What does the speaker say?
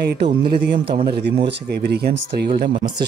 ഒന്നിലധികം തവണ രതിമൂർച്ച കൈവരിക്കാൻ സ്ത്രീകളുടെ മസ്തിഷ്ക